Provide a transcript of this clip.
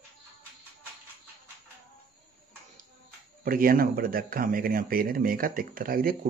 ඔබට කියන්න ඔබට දැක්කහම මේක නිකන් පේන්නේ මේකත් එක්තරා විදිහේ.